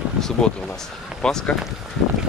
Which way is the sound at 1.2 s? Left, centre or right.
Centre.